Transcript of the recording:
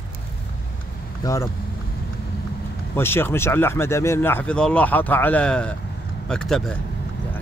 يا رب. والشيخ مشعل الأحمد أميرنا حفظه الله حاطها على مكتبه.